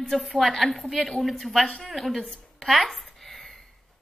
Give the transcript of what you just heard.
Sofort anprobiert, ohne zu waschen, und es passt.